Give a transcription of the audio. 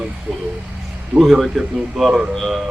Надходили. Другий ракетний удар.